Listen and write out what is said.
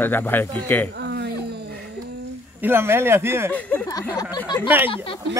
Ya vaya, Quique. Ay, no. Y la Meli así de. Mella.